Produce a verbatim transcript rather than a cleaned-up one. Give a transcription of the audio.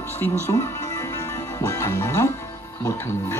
Xin giúp. Một thằng ngốc, một thằng.